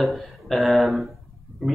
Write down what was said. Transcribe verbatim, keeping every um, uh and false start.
Um,